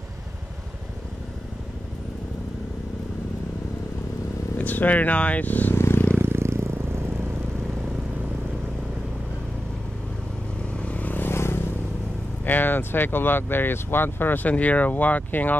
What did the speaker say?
It's very nice. And take a look, there is one person here walking.